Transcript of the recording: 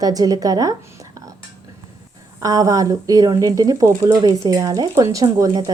జీలకర్ర, ఆవాలు ఈ రెండింటిని పోపులో వేసేయాలి. కొంచెం గోలిన.